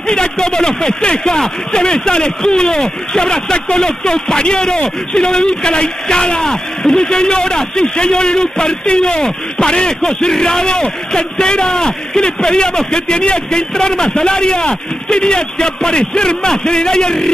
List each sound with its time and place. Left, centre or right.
0.0 s speech: centre